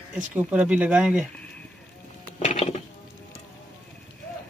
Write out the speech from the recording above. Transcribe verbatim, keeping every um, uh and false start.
इसके ऊपर अभी लगाएंगे।